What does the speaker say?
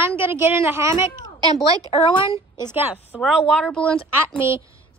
I'm gonna get in the hammock, and Blake Irwin is gonna throw water balloons at me.